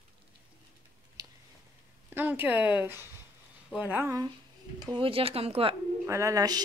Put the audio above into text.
Donc voilà, hein, pour vous dire comme quoi, voilà la